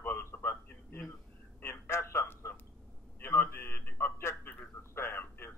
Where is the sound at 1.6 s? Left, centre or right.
Left.